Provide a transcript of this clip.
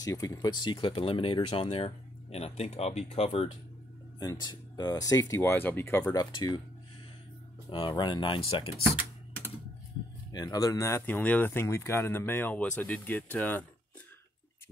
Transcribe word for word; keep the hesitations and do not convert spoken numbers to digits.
See if we can put C-clip eliminators on there, and I think I'll be covered, and uh, safety-wise, I'll be covered up to uh, running nine seconds. And other than that, the only other thing we've got in the mail was I did get uh,